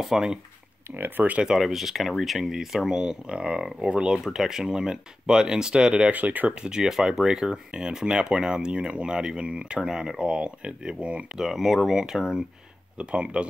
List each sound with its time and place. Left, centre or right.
0.0 s speech: centre
0.9 s speech: right
1.6 s speech: centre; by 4.2 s right
4.2 s speech: centre
6.1 s speech: right
6.6 s speech: centre
11.3 s speech: centre
12.9 s speech: right